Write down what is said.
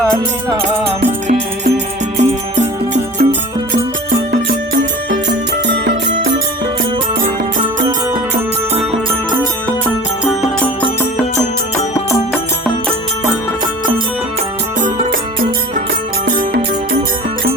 নাম প্রেম।